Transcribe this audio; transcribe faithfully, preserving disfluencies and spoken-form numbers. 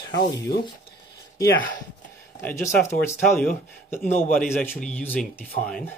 Tell you, yeah, I just afterwards tell you that nobody's actually using define.